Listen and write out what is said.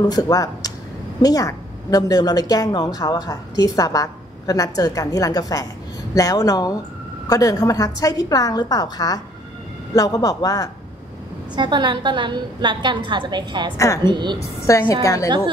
รู้สึกว่า ไม่อยากเดิมๆเราเลยแกล้งน้องเขาอะค่ะ ที่สตาร์บัคก็นัดเจอกันที่ร้านกาแฟ แล้วน้องก็เดินเข้ามาทักใช่พี่ปรางหรือเปล่าคะ เราก็บอกว่า ใช่ตอนนั้นนัดกันค่ะจะไป cast บทนี้ แสดงเหตุการณ์เลยลูก